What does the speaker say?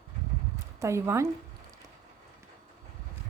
Тайвань.